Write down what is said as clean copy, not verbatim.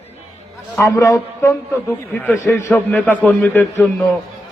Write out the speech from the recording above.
আমরা অত্যন্ত দুঃখিত সেই সব নেতা কর্মীদের জন্য।